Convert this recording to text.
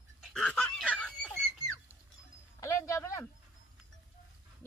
Alen, jawab.